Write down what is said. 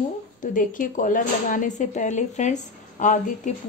तो देखिए कॉलर लगाने से पहले फ्रेंड्स आगे के